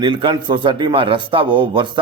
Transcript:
નીલકંઠ સોસાયટીમાં રસ્તાઓ વરસાદ.